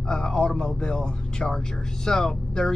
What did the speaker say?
automobile charger. So there